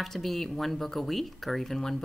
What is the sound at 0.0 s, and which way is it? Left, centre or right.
Speech, centre.